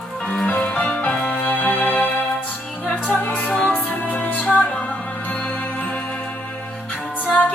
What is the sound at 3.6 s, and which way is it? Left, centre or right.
Music, left.